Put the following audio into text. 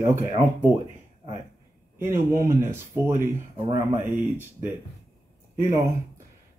Okay, I'm 40. All right. Any woman that's 40 around my age that, you know,